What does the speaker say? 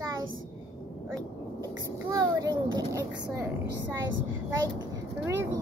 Like exploding exercise, like really.